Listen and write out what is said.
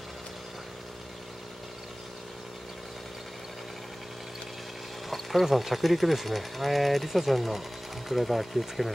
あ、タカさん着陸ですね。リサちゃんのグライダー気をつけない。